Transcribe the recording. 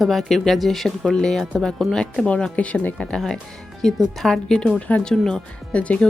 অথবা কেউ গ্র্যাজুয়েশন করলে অথবা কোনো একটা বড় অকেশনে কাটা হয়। কিন্তু থার্ড গ্রেডে ওঠার জন্য যে কেউ।